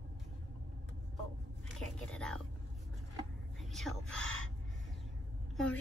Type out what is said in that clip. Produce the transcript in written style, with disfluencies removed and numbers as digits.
Oh, I can't get it out. I need help. Mom.